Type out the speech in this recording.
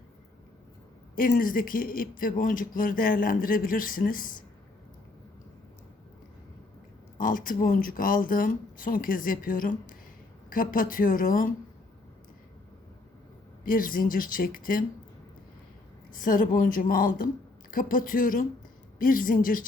Elinizdeki ip ve boncukları değerlendirebilirsiniz. 6 boncuk aldım. Son kez yapıyorum. Kapatıyorum. Bir zincir çektim. Sarı boncuğumu aldım. Kapatıyorum. Bir zincir.